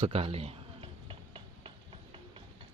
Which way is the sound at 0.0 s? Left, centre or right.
Right.